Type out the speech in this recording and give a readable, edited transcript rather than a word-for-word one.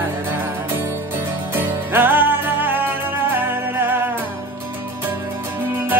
Da da da da da da.